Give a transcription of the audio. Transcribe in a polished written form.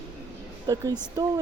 Такий столик.